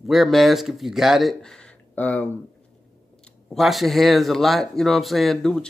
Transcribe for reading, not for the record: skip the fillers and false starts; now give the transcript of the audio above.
Wear a mask if you got it. Wash your hands a lot. You know what I'm saying? Do what